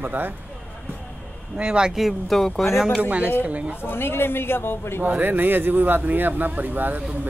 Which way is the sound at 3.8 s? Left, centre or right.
Left.